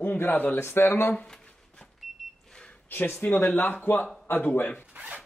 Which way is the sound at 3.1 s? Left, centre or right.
Left.